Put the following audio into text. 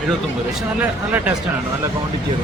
79. പക്ഷെ നല്ല നല്ല ടേസ്റ്റാണ്, നല്ല ക്വാണ്ടിറ്റി.